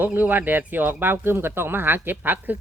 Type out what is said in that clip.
กหรือว่าแดดสิออกบ่าวกึมก็ต้องมาหาเก็บผักคือ